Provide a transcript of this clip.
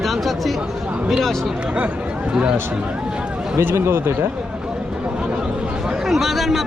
দাম চাচ্ছি 82। 82। বেচবেন কত তো এটা? বাজার।